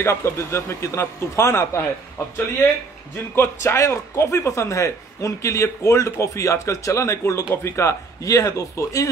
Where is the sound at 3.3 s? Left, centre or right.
Left.